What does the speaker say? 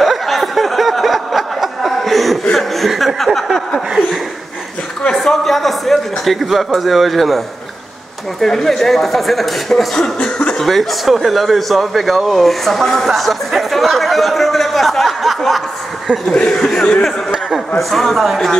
Já começou a piada cedo, né? O que que tu vai fazer hoje, Renan? Não tenho a mínima ideia do que tá fazendo aqui hoje. Tu veio só, o Renan veio só pra pegar o... Só pra anotar. Só pra pegar o troco da passagem do foda-se. Só anotar o recado.